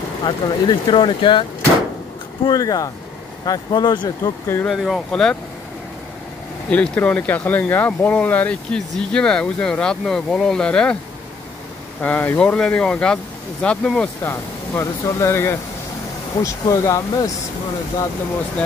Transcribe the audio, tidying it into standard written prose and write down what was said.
Elektronika qilib qo'yilgan. Как положено, tokka yuradigan qilib elektronika qilingan. Balonlari 220, o'zini родной balonlari. Yoriladigan gaz задний мост dan. Resorlariga qo'shib qo'yganmiz. Mana задний мост.